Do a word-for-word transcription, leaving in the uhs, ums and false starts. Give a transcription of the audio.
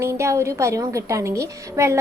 ആ ഒരു പരുവം കിട്ടുകയാണെങ്കിൽ വെള്ളം.